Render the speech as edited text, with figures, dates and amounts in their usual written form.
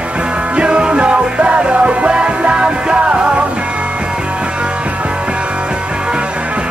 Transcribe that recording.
You know better when I'm gone.